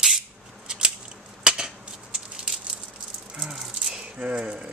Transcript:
Okay.